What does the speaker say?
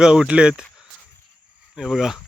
उठलेत. हे बघा.